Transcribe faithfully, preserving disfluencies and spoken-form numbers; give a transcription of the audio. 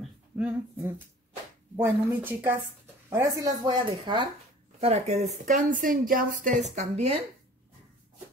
Mm-hmm. Bueno, mis chicas, ahora sí las voy a dejar para que descansen ya ustedes también.